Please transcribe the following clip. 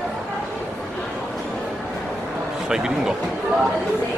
Soy gringo.